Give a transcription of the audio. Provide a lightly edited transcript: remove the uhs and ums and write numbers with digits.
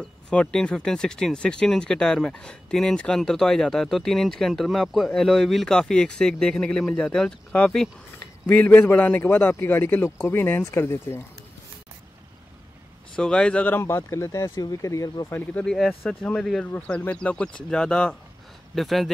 14, 15, 16 inch के tyre में 3 inch का अंतर तो आ ही जाता है। तो 3 इंच के अंतर में आपको एलॉय व्हील काफ़ी एक से एक देखने के लिए मिल जाते हैं और काफ़ी व्हील बेस बढ़ाने के बाद आपकी गाड़ी के लुक को भी इन्हेंस कर देते हैं। सो गाइज, अगर हम बात कर लेते हैं SUV के रियर प्रोफाइल की, तो एज सच हमें रियर प्रोफाइल में इतना कुछ ज़्यादा डिफरेंस।